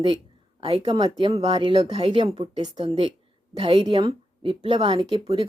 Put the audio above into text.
ఐకమత్యం వారిలో ధైర్యం పుట్టిస్తుంది. ధైర్యం విప్లవానికి.